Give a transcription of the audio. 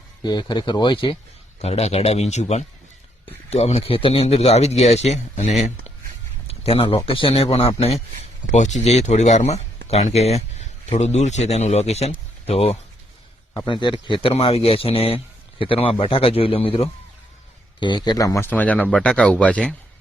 કે ખરેખર હોય છે ઘરડા ઘરડા વીંછું પણ. તો આપણે ખેતરની અંદર તો આવી જ ગયા છીએ અને તેના લોકેશને પણ આપણે પહોંચી જઈએ થોડી વારમાં, કારણ કે થોડું દૂર છે તેનું લોકેશન. તો આપણે અત્યારે ખેતરમાં આવી ગયા છે અને ખેતરમાં બટાકા જોઈ લો મિત્રો, કે કેટલા મસ્ત મજાના બટાકા ઊભા છે.